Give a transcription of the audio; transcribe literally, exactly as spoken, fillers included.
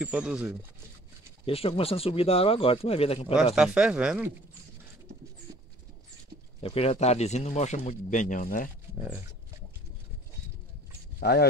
Que produziu. Eles estão começando a subir da água agora. Tu vai ver daqui um pedacinho. Tá fervendo. É porque já tá tardezinho, não mostra muito bem não, né? É. Aí,